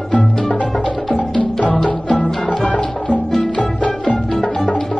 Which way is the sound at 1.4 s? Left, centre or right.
Left.